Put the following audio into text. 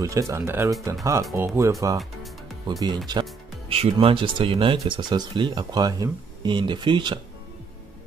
Project under Erik ten Hag or whoever will be in charge should Manchester United successfully acquire him in the future.